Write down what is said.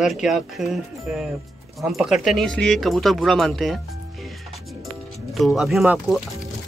नर की आँख हम पकड़ते नहीं, इसलिए कबूतर बुरा मानते हैं। तो अभी हम आपको।